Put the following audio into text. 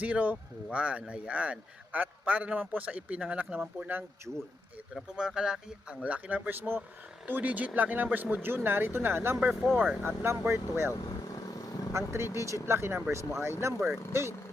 01. Ayan. At para naman po sa ipinanganak naman po ng June. Ito na po mga kalaki, ang lucky numbers mo. 2-digit lucky numbers mo June, narito na. Number 4 at number 12. Ang 3-digit lucky numbers mo ay number 8,